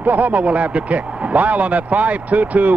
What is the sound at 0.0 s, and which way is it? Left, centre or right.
Speech, right.